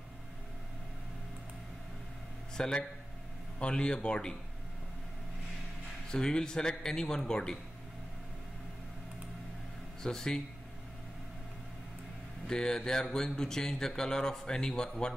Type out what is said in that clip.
Select only a body. So we will select any one body. So see, they are going to change the color of any one.